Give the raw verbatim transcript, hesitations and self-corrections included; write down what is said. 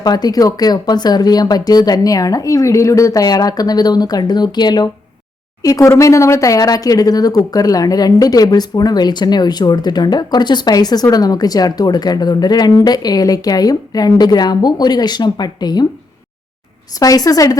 ചപ്പാത്തിക്കും ഒക്കെ ഒപ്പം സെർവ് ചെയ്യാൻ പറ്റിയത് തന്നെയാണ്. ഈ വീഡിയോയിലൂടെ ഇത് തയ്യാറാക്കുന്ന വിധം ഒന്ന് കണ്ടു നോക്കിയാലോ. ഈ കുറുമ ഇന്ന് നമ്മൾ തയ്യാറാക്കി എടുക്കുന്നത് കുക്കറിലാണ്. രണ്ട് ടേബിൾ സ്പൂൺ വെളിച്ചെണ്ണ ഒഴിച്ചു കൊടുത്തിട്ടുണ്ട്. കുറച്ച് സ്പൈസസ് കൂടെ നമുക്ക് ചേർത്ത് കൊടുക്കേണ്ടതുണ്ട്. ഒരു രണ്ട് ഏലക്കായും രണ്ട് ഗ്രാമ്പും ഒരു കഷ്ണം പട്ടയും. സ്പൈസസ് എടുത്ത്.